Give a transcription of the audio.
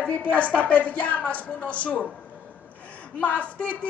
Δίπλα στα παιδιά μας που νοσούν. Με αυτή τη